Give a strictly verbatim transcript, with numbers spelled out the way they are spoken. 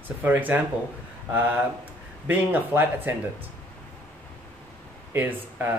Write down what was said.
So for example, uh, being a flight attendant is uh,